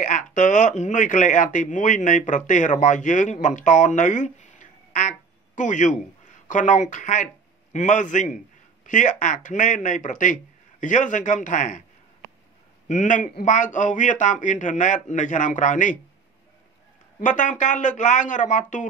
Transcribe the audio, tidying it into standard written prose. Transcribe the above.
អាក់ទ័រនុយក្លេអ៊ែរទី1នៃប្រទេសរបស់យើងបន្តនៅអាគូយូក្នុងខេត្តមើស៊ីងភាគអាគ្នេយ៍នៃប្រទេស។ យើងសង្ឃឹមថានឹងបើកវាតាមអ៊ីនធឺណិតនៅឆ្នាំក្រោយនេះ។ បើតាមការលើកឡើងរបស់ទូ